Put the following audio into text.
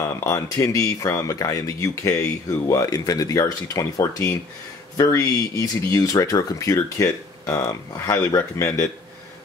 On Tindie from a guy in the UK who invented the RC2014. Very easy to use retro computer kit. I highly recommend it.